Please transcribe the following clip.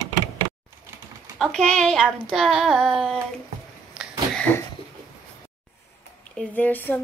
Okay, I'm done. Is there some